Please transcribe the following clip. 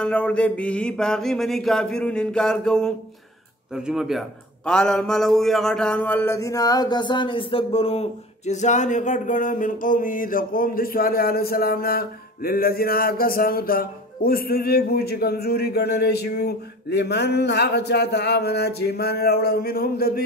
راوړ دی به پاغي منی کافرون انکار کوو. ترجمه بیا قال الملأ یا غټانو الذين کسان استكبروا چې ځان غټ ګڼو من قومه د قوم د صالح علیه السلام نه، للذین کسانو ته استضعفوا چې کمزوري ګڼل شوي، لمن هغه چاته آمنا چې ایمان راوړو منهم د دوی.